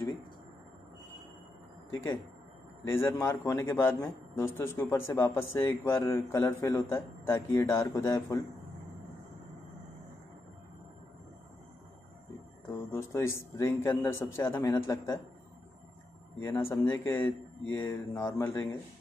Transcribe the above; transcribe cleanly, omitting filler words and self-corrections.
भी, ठीक है। लेज़र मार्क होने के बाद में दोस्तों इसके ऊपर से वापस से एक बार कलर फिल होता है ताकि ये डार्क हो जाए फुल। तो दोस्तों इस रिंग के अंदर सबसे ज़्यादा मेहनत लगता है, ये ना समझे कि ये नॉर्मल रिंग है।